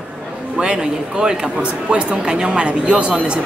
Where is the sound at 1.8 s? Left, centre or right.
Centre.